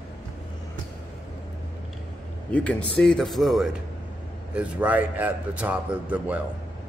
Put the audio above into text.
You can see the fluid is right at the top of the well.